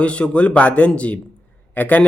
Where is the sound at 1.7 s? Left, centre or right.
Left.